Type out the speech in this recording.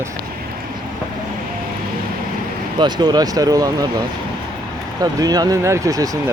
Başka uğraşları olanlar da var. Tabii dünyanın her köşesinde.